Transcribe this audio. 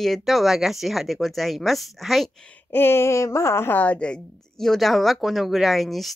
いうと和菓子派でございます。はい。まあ、余談はこのぐらいにし